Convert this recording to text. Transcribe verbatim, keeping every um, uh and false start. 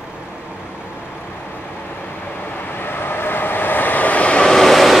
(no speech)